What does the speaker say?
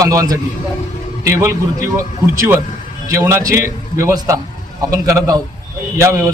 बांधवांसाठी table खुर्चीवर जेवणाची व्यवस्था आपण करत आहोत. या व्यवस्था.